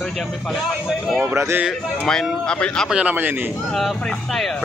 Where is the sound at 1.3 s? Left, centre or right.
Right.